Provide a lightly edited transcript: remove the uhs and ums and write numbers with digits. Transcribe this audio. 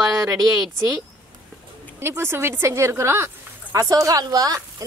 Ready ஆயிடுச்சு. இனிப்பு sweet செஞ்சுருக்கிறோம். Ashoka halwa.